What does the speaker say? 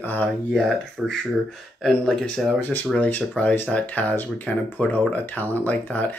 yet, for sure. And like I said, I was just really surprised that Tazz would kind of put out a talent like that.